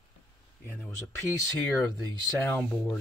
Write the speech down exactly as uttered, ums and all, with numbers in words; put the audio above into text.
And there was a piece here of the soundboard.